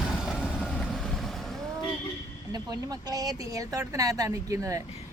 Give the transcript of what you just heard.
എന്റെ പൊന്നുമക്കളെ, തേയിലത്തോട്ടത്തിനകത്താണ് നിൽക്കുന്നത്.